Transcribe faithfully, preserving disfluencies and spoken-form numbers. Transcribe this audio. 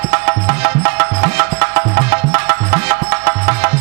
(no speech)